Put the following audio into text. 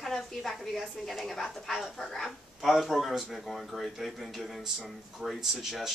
What kind of feedback have you guys been getting about the pilot program? Pilot program has been going great. They've been giving some great suggestions.